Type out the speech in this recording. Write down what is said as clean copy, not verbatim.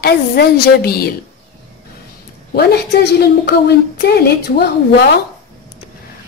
الزنجبيل. ونحتاج إلى المكون الثالث وهو.